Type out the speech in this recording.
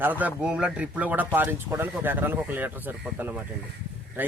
తర్వాత భూమిలో డ్రిప్లో కూడా పారించుకోవడానికి ఒక ఎకరానికి 1 లీటర్ సరిపోద్ది అన్నమాట అండి.